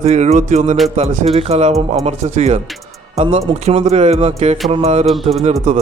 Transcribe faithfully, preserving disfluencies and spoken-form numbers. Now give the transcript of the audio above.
എഴുപത്തിയൊന്നിലെ തലശ്ശേരി കലാപം അമർച്ച ചെയ്യാൻ അന്ന് മുഖ്യമന്ത്രിയായിരുന്ന കെ കരുണാകരൻ തിരഞ്ഞെടുത്തത്.